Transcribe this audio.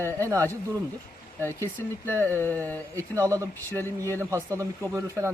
En acil durumdur. Kesinlikle etini alalım, pişirelim, yiyelim, hastalığı mikrobu ölür falan.